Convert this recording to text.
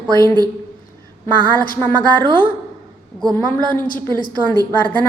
పోయింది. మహాలక్ష్మమ్మగారు గుమ్మంలో నుంచి పిలుస్తోంది వర్ధన.